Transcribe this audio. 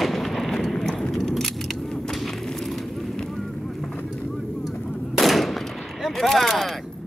Impact!